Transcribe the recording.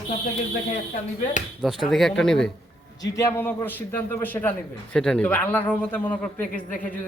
Package দেখে একটা নিবে। 10টা দেখে একটা নেবে। যেটা মনে করো সিদ্ধান্ত হবে সেটা নিবে। সেটা নেবে। তবে আল্লাহর রহমতে মনে করো প্যাকেজ দেখে যদি।